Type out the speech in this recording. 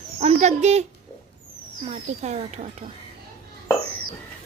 આમ તકજે માટી ખાય વાઠો વાઠો.